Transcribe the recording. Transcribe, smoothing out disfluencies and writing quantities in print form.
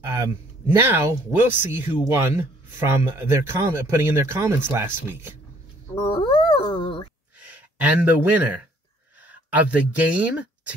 Now we'll see who won from their comment, putting in their comments last week. Ooh. And the winner of the Game to